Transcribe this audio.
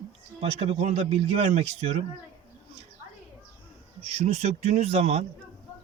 Başka bir konuda bilgi vermek istiyorum. Şunu söktüğünüz zaman